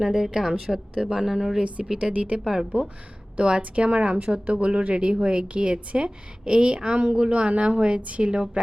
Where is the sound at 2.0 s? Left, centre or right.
Right.